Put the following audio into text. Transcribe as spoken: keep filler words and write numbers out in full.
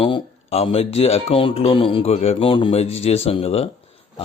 ఆ మెర్జ్ అకౌంట్లోను ఇంకొక account merge చేసాం కదా.